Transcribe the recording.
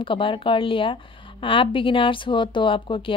Cover कर लिया। आप बिगिनर्स हो तो आपको क्या।